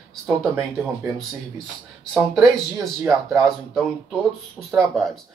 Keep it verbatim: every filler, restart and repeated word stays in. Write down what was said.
Estou também interrompendo os serviços. São três dias de atraso, então, em todos os trabalhos.